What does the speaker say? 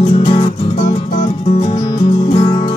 (no speech)